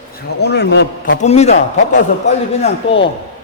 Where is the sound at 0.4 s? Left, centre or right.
Left.